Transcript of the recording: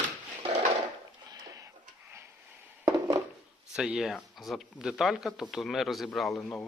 Це є деталька, тобто ми розібрали нову.